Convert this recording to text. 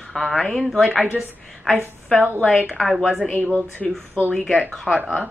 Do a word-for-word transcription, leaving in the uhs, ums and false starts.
behind. Like I just, I felt like I wasn't able to fully get caught up.